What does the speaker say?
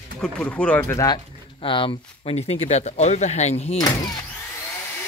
Could put a hood over that. When you think about the overhang here,